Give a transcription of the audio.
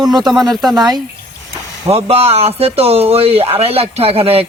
উন্নত মানের তা নাই? হবা আছে তো ওই 2.5 লাখ টাকা খানেক।